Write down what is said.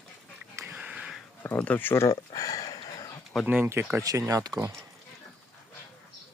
Правда, вчора одненьке каченятко.